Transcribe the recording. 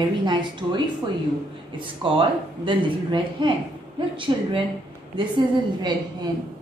Very nice story for you. It's called The Little Red Hen. Look children, this is a red hen.